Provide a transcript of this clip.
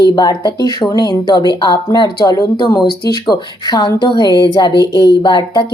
এই বার্তাটি শোনেন তবে আপনার চলন্ত মস্তিষ্ক শান্ত হয়ে যাবে। এই বার্তাকে।